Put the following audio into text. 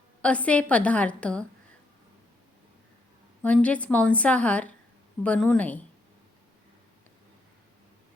असे पदार्थ म्हणजेच मांसाहार बनवू नये.